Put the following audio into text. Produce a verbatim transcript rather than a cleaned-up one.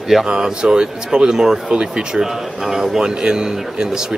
Yeah. Um, so it's probably the more fully featured uh, one in, in the suite.